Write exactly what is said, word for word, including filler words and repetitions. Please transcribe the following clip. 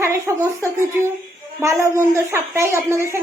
সমস্ত কিছু ভালো মন্দ সবটাই আপনাদের সঙ্গে।